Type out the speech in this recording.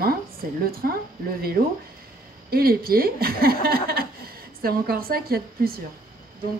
C'est le train, le vélo et les pieds. C'est encore ça qui est le plus sûr. Donc.